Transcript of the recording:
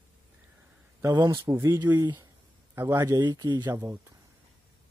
Então vamos pro vídeo e aguarde aí que já volto.